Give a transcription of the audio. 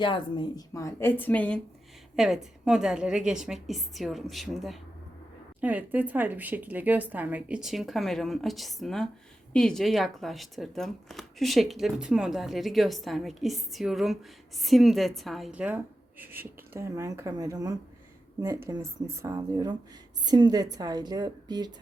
Yazmayı ihmal etmeyin. Evet, modellere geçmek istiyorum şimdi. Evet, detaylı bir şekilde göstermek için kameramın açısını iyice yaklaştırdım. Şu şekilde bütün modelleri göstermek istiyorum. Sim detaylı. Şu şekilde hemen kameramın netlemesini sağlıyorum. Sim detaylı bir